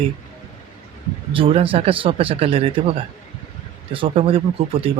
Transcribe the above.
जोडांसारखाच सोफ्याचा colour आहे ते बघा. त्या सोफ्यामध्ये पण खूप होते.